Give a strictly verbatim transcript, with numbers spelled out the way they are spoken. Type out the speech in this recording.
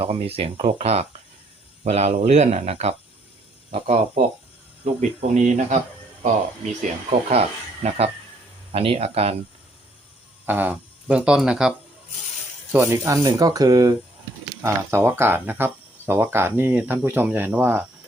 เราก็มีเสียงโครกคราก เวลาเราเลื่อนนะครับ แล้วก็พวกลูกบิดพวกนี้นะครับ ก็มีเสียงโครกครากนะครับ อันนี้อาการ เบื้องต้นนะครับ ส่วนอีกอันหนึ่งก็คือ เสาอากาศนะครับ เสาอากาศนี่ท่านผู้ชมจะเห็นว่า